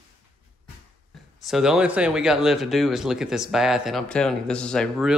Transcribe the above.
So the only thing we got left to do is look at this bath, and I'm telling you, this is a really